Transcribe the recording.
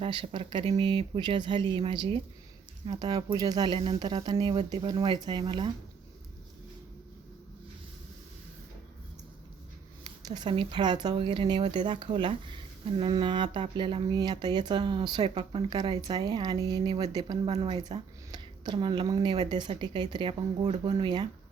अशा प्रकारे मी पूजा झाली माझी. आता पूजा झाल्यानंतर आता नैवेद्य बनवायचा आहे मला. तसा मी फळाचा वगैरे नैवेद्य दाखवला, पण आता आपल्याला मी आता याचा स्वयंपाक पण करायचा आहे आणि नैवेद्य पण बनवायचा. तर म्हणलं मग नैवेद्यासाठी काहीतरी आपण गोड बनवूया.